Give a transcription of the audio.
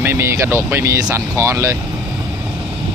ไม่มีกระดกไม่มีสั่นคลอนเลย